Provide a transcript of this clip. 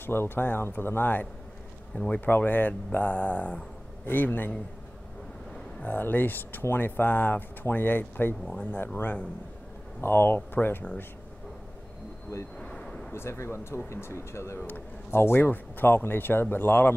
Little town for the night, and we probably had by evening at least 25, 28 people in that room, all prisoners. Was everyone talking to each other? Or Oh, we were talking to each other, but a lot of them